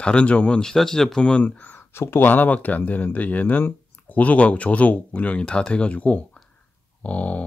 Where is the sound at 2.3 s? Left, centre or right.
Left.